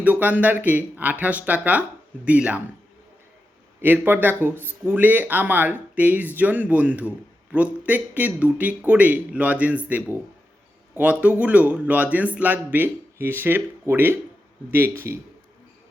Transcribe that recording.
দোকানদারকে 28 টাকা দিলাম। এরপর দেখো, স্কুলে আমার 23 জন বন্ধু, প্রত্যেককে দুটি করে লজেন্স দেব। কতগুলো লজেন্স লাগবে হিসেব করে দেখি।